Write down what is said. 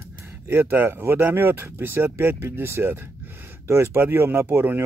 Это водомет 55-50. То есть подъем напора у него.